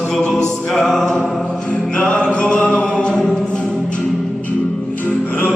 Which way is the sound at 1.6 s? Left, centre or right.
Left.